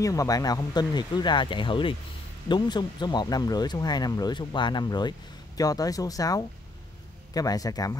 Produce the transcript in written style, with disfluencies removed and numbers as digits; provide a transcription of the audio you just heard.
Nhưng mà bạn nào không tin thì cứ ra chạy thử đi. Đúng số 1 5,5, số 2 5,5, số 3 5,5 cho tới số 6 các bạn sẽ cảm.